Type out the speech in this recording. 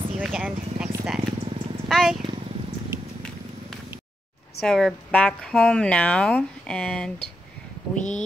See you again next time. Bye! So we're back home now, and we